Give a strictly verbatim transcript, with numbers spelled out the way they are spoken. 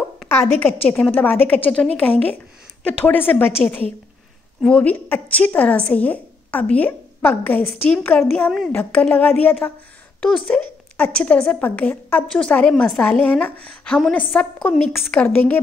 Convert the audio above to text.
आधे कच्चे थे, मतलब आधे कच्चे तो नहीं कहेंगे, जो थोड़े से बचे थे वो भी अच्छी तरह से ये अब ये पक गए। स्टीम कर दिया हमने, ढक्कन लगा दिया था तो उससे अच्छी तरह से पक गए। अब जो सारे मसाले हैं ना, हम उन्हें सबको मिक्स कर देंगे।